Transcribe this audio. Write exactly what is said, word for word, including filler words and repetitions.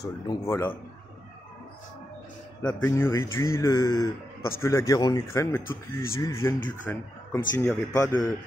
Donc voilà. La pénurie d'huile, parce que la guerre en Ukraine, mais toutes les huiles viennent d'Ukraine. Comme s'il n'y avait pas de,